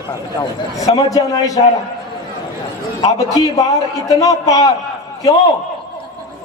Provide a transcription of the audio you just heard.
समझ जाना इशारा। अब की बार इतना पार क्यों?